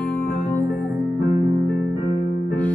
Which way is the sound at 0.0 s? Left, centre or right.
Centre.